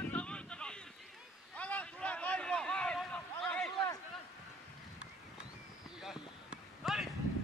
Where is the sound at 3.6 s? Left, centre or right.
Centre.